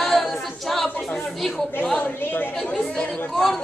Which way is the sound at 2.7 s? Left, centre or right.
Centre.